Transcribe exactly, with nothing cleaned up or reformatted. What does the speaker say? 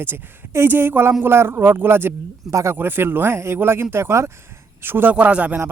এই যে এই কলামগুলার রডগুলা যে বাঁকা করে ফেললো, হ্যাঁ, এগুলা কিন্তু এখন আর সুদা করা যাবে না।